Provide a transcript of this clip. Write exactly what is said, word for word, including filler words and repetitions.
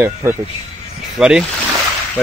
There, perfect. Ready?